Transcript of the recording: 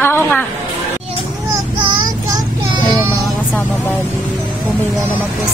Oo nga. Ayun mga kasama, bali, bumili na naman po.